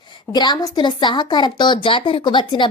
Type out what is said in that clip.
గ్రామస్తుల సహకారంతో జాతరకు వచ్చిన